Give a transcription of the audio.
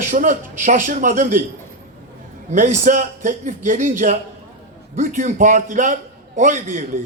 Şunu şaşırmadım değil. Meclise teklif gelince bütün partiler oy birliği.